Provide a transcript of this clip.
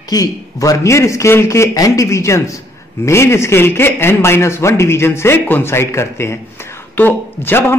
कि vernier scale के n divisions main scale के n-1 division से कोइंसाइड करते हैं। तो जब हम